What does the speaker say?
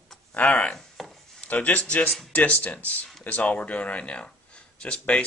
Alright, so just distance is all we're doing right now. Just basic.